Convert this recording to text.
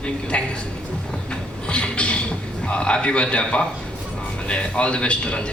Thank you, sir. Happy birthday ಅಪ್ಪ. ಆಮೇಲೆ all the best Ranjit.